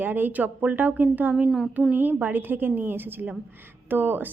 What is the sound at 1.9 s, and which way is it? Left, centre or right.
Speech, right.